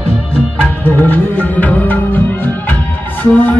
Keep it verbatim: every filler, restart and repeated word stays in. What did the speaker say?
भोले हो।